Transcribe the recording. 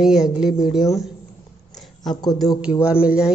अगली वीडियो में आपको 2 QR मिल जाएंगे।